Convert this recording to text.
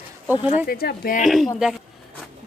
ওখানে দেখ।